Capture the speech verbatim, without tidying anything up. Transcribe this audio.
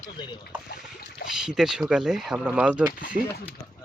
শীতের সকালে আমরা মাছ ধরতেছি।